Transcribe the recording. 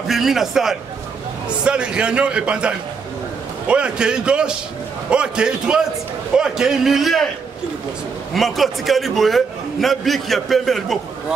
Abimi na salle, réunion epanzani. Oyo akei gauche, oyo akei droite, oyo akei milieu. Macron atikali boye na bic ya pembe na liboko.